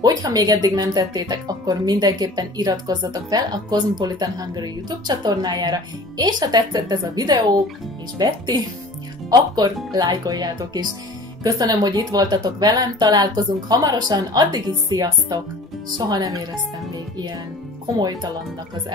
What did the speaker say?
Hogyha még eddig nem tettétek, akkor mindenképpen iratkozzatok fel a Cosmopolitan Hungary YouTube csatornájára, és ha tetszett ez a videó, és Betty, akkor lájkoljátok is. Köszönöm, hogy itt voltatok velem, találkozunk hamarosan, addig is sziasztok! Soha nem éreztem még ilyen komolytalannak az.